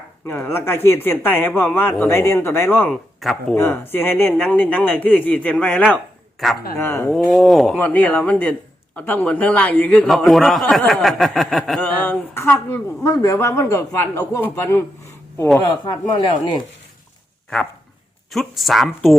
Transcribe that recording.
แล้วก็ขีดเส้นใต้ให้พร้อมว่าตัวใดเด่นตัวใดรอง ครับปู เสียงให้เน้นยังเน้นยังไงคือขีดเส้นไว้ให้แล้ว ครับ โอ้ งวดนี้เรามันเด็ดเอาทั้งบนทั้งล่างอีกคือ เนาะปูเนาะ เออคักมันแบบว่ามันก็ฝันเอาความฝัน ปู เออคัดมาแล้วนี่ ครับ ชุดสามตัว